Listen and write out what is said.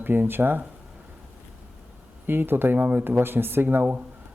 Napięcia. I tutaj mamy właśnie sygnał.